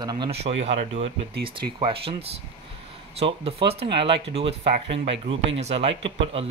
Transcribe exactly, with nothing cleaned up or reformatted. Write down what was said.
And I'm gonna show you how to do it with these three questions. So the first thing I like to do with factoring by grouping is I like to put a